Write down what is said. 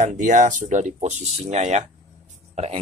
Dia sudah di posisinya ya.